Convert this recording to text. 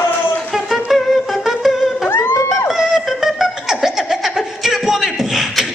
Get up on the.